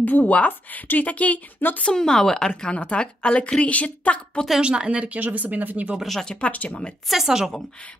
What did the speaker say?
Buław, czyli takiej, no to są małe arkana, tak? Ale kryje się tak potężna energia, że wy sobie nawet nie wyobrażacie. Patrzcie, mamy cesarzową,